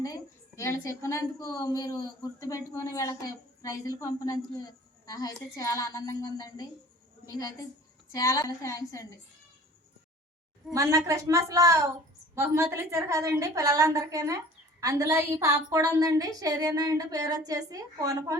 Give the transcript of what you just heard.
వీళ్ళు చెప్పినందుకు, మీరు గుర్తు పెట్టుకొని వీళ్ళకి ప్రైజులు పంపినందుకు నాకైతే చాలా ఆనందంగా ఉందండి. మీకైతే చాలా thanks అండి. మొన్న క్రిస్మస్లో బహుమతులు ఇచ్చారు కదండి పిల్లలందరికీ. అందులో ఈ పాప కూడా ఉందండి. షరీనా అండి పేరు వచ్చేసి కోనపం.